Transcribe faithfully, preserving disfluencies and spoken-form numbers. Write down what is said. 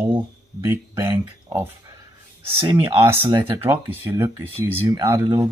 Big bank of semi-isolated rock. If you look, if you zoom out a little